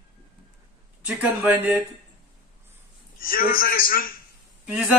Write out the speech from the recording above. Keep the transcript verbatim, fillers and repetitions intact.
चिकन बنہِ ییٚتہِ۔ یہِ ہسا گژھِ یُن۔ پیٖزا۔